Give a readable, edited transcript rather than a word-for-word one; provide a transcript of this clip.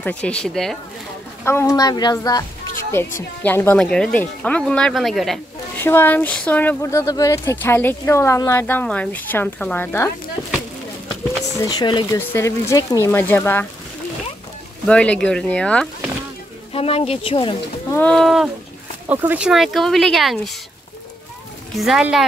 Çeşidi. Ama bunlar biraz daha küçükler için. Yani bana göre değil. Ama bunlar bana göre. Şu varmış. Sonra burada da böyle tekerlekli olanlardan varmış çantalarda. Size şöyle gösterebilecek miyim acaba? Böyle görünüyor. Hemen geçiyorum. Aa, okul için ayakkabı bile gelmiş. Güzeller.